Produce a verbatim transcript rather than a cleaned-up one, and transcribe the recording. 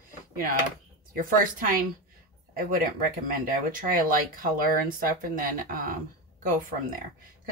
You know, your first time, I wouldn't recommend it. I would try a light color and stuff and then um, go from there.